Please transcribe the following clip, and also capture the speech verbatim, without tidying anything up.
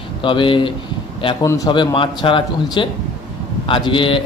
তবে এখন সবে মাছ ছাড়া চলছে। আজকে।